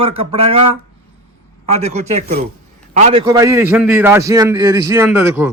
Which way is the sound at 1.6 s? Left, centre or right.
Centre.